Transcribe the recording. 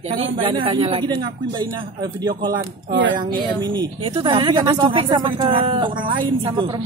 Jadi jangan ditanya lagi. Dia ngakuin Mbak Ina video callan yang EM ini. Ya, itu tanya ke Mas Opik sama ke orang lain sama gitu.